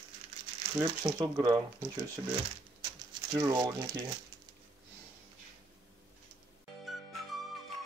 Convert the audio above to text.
Хлеб 700 грамм, ничего себе. Тяжеленький.